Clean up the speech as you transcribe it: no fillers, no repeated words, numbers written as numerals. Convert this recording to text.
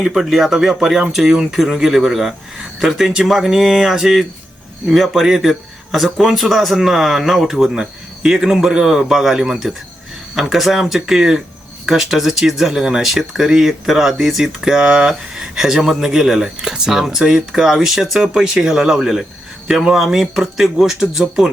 पडली. आता व्यापारी आमच्या येऊन फिरून गेले बरं का, तर त्यांची मागणी अशी व्यापारी येतात, असं कोण सुद्धा असं नाव ठेवत नाही, एक नंबर बाग आली म्हणतात. आणि कसं आहे, आमच्या कष्टाचं चीज झालं का नाही, शेतकरी एकतर आधीच इतक्या ह्याच्यामधनं गेलेला आहे, आमचं इतकं आयुष्याचं पैसे ह्याला लावलेलं आहे, त्यामुळं आम्ही प्रत्येक गोष्ट जपून.